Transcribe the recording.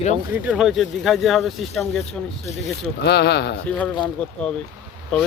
কংক্রিটের হয়েছে, দীঘায় যেভাবে সিস্টেম গেছো নিশ্চয়ই দেখেছো। হ্যাঁ হ্যাঁ হ্যাঁ, সেইভাবে বাঁধ করতে হবে। তবে।